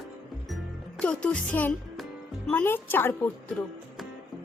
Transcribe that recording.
চতুর্সেন মানে চার পুত্র।